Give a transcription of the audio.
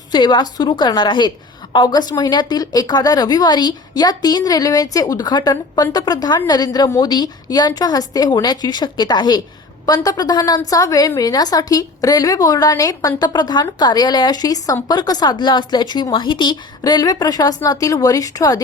सेवा सुरू करणार आहेत. ऑगस्ट महिन्यातील एखाद्या रविवारी या तीन रेल्वेचे उद्घाटन पंतप्रधान नरेंद्र मोदी यांच्या हस्ते होण्याची शक्यता आहे. पंतप्रधानांचा वेळ मिळण्यासाठी रेल्वे बोर्डाने पंतप्रधान कार्यालयाशी संपर्क साधला असल्याची माहिती रेल्वे प्रशासनातील वरिष्ठ.